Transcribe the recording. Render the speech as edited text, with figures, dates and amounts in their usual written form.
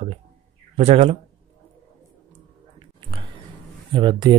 হবে। বোঝা গেল? এবার দুইয়ের।